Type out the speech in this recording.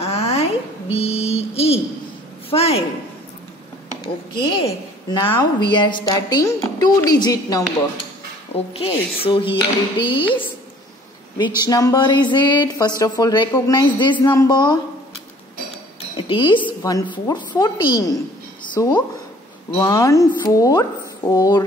I V E 5. Okay, now we are starting two digit number. Okay, so here it is. Which number is it? First of all, recognize this number. It is 1 4 14. So 1 4 4.